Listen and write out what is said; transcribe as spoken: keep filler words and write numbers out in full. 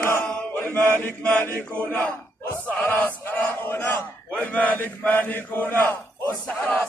والملك ملكنا والصحراء صحراؤنا، والملك ملكنا والصحراء.